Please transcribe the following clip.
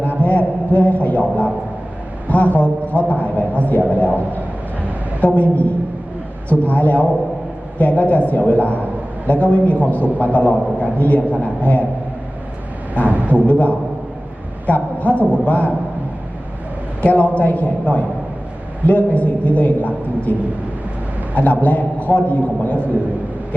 ณะแพทย์เพื่อให้ใครยอมรับ ถ้าเขาตายไปเขาเสียไปแล้ว ก็ไม่มี สุดท้ายแล้ว แกก็จะเสียเวลา แล้วก็ไม่มีความสุขมาตลอดกับการที่เรียนคณะแพทย์ ถูกหรือเปล่า กับถ้าสมมติว่า แกลองใจแข็งหน่อย เลือกในสิ่งที่ตัวเองรักจริง ๆ อันดับแรกข้อดีของมันก็คือ